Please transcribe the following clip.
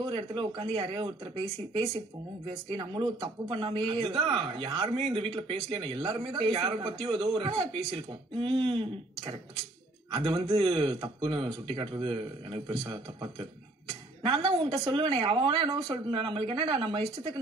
ஒரு இடத்துல உட்காந்து யாரையோ ஒருத்தர் பேசிப்போம். ஆப்வியஸ்லி நம்மளும் தப்பு பண்ணாமே. அதுதான், யாருமே இந்த வீட்ல பேசலையே, எல்லாருமே தான் யாரை பத்தியோ ஏதோ ஒரு இடத்துல பேசியிருக்கோம். கரெக்ட். அதை வந்து தப்புன்னு சுட்டி காட்டுறது எனக்கு பெருசா தப்பா தெரியும். நான் தான் உன்கிட்ட சொல்லுவேனே, அவனா என்ன சொல்லிட்டு நம்மளுக்கு என்னடா நம்ம இஷ்டத்துக்கு.